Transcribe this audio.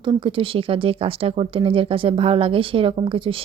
নতুন কিছু শেখা, যে কাজটা করতে নিজের কাছে ভালো লাগে সেরকম কিছু।